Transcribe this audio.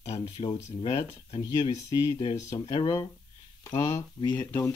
and floats in red. And here we see there is some error. We don't